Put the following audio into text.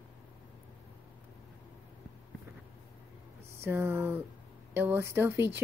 So it will still feature.